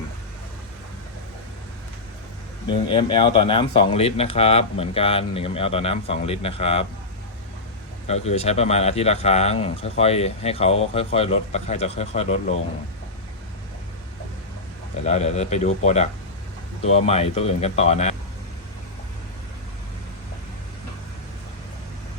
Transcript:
1 ml ต่อน้ำ2ลิตรนะครับ เหมือนกัน 1 ml ต่อน้ำ2ลิตรนะครับ ก็คือใช้ประมาณอาทิตย์ละครั้ง ค่อยๆ ให้เขาค่อยๆ ลดตะไคร่จะค่อยๆ ลดลง แต่แล้วเดี๋ยวจะไปดู product ตัวใหม่ตัวอื่นกันต่อนะ